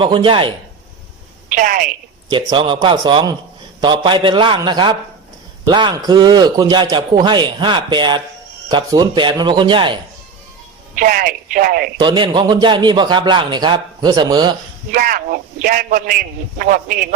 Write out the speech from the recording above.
บ่คุณยาย ใช่ 72กับ92ต่อไปเป็นล่างนะครับ ล่างคือคุณยายจับคู่ให้58กับ08มันบ่คุณยาย ใช่ใช่ ตัวเน้นของคุณยายมีบ่ครับล่างนี่ครับหรือเสมอ ล่างยายบนเน้นงวดนี้